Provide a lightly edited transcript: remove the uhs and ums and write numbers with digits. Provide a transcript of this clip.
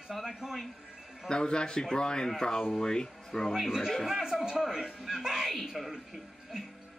Saw that coin. That was actually Brian probably throwing the Wait, did you pass out turd? Hey!